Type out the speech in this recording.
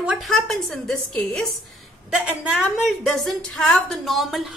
What happens in this case? The enamel doesn't have the normal